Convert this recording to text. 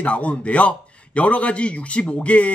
나오는데요. 여러 가지 65개의